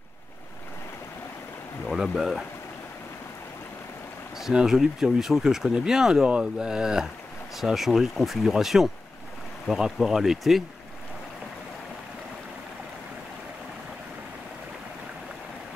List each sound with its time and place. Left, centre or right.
1.9 s speech: centre
4.4 s speech: centre